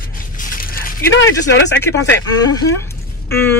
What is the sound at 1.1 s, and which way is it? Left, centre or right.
Speech, left.